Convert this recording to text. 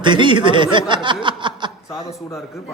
தெரியுது. சாதம் சூடா இருக்கு.